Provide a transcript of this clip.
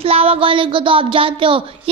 लावा college को तो आप जानते हो।